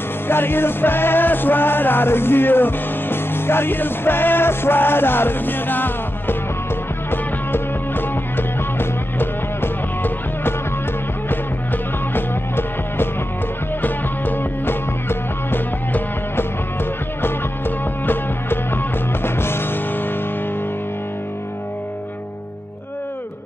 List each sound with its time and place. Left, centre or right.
0.3 s music: left
17.2 s music: left